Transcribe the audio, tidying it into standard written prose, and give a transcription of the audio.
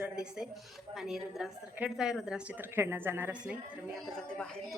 दिसते आणि रुद्रांश तर खेळत आहे, रुद्रांशची तर खेळण्यात जाणारच नाही. तर मी आता जाते बाहेर.